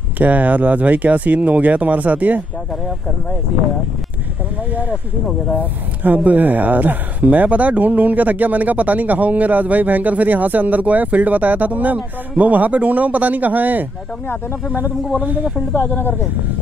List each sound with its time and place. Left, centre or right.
0.2 s speech: right
4.6 s speech: right
15.7 s speech: left